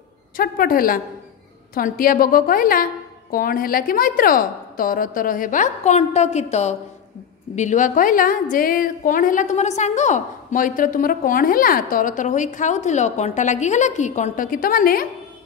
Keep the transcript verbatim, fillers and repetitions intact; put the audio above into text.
ଛଟପଟ ହେଲା। ଥଣ୍ଟିଆ ବଗ କହିଲା, କ'ଣ ହେଲା କି ମୈତ୍ର? ତରତର ହେବା କଣ୍ଟକିତ। ବିଲୁଆ କହିଲା ଯେ କ'ଣ ହେଲା ତୁମର ସାଙ୍ଗ ମୈତ୍ର, ତୁମର କ'ଣ ହେଲା? ତରତର ହୋଇ ଖାଉଥିଲ, କଣ୍ଟା ଲାଗିଗଲା କି? କଣ୍ଟକିତ ମାନେ।